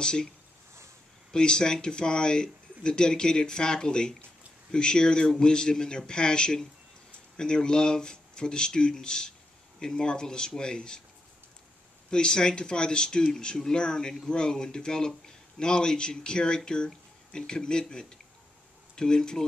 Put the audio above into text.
Please sanctify the dedicated faculty who share their wisdom and their passion and their love for the students in marvelous ways. Please sanctify the students who learn and grow and develop knowledge and character and commitment to influence.